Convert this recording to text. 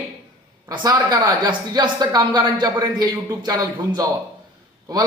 प्रसार करा, जास्तीत जास्त कामगारांच्या पर्यंत हे यूट्यूब चॅनल घेऊन जावा. तुम्हाला.